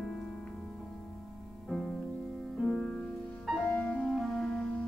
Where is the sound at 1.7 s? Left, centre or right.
Centre.